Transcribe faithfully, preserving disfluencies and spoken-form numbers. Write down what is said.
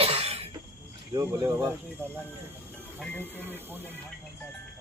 जो बोले बाबा।